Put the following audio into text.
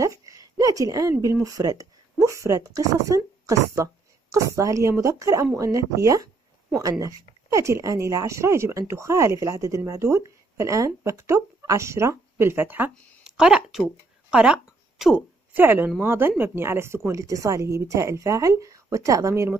نأتي الآن بالمفرد. مفرد قصص قصة. قصة هل هي مذكر أم مؤنث؟ هي مؤنث. نأتي الآن إلى 10، يجب أن تخالف العدد المعدود، فالآن بكتب 10 بالفتحة. قرأت، قرأت فعل ماض مبني على السكون لاتصاله بتاء الفاعل، والتاء ضمير.